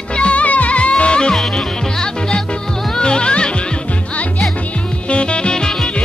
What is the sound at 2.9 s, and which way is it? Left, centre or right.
Music, left.